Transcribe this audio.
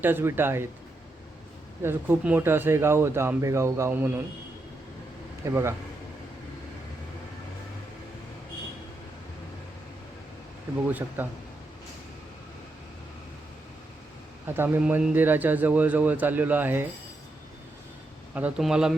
विटाच विटा आहेत. त्याचं खूप मोठं असं हे गाव होतं, आंबेगाव गाव म्हणून. हे बघा, हे बघू शकता. आता आम्ही मंदिराच्या जवळजवळ चाललेलो आहे. आता तुम्हाला.